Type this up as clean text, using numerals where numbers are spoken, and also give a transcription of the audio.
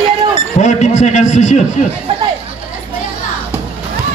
14 seconds to shoot.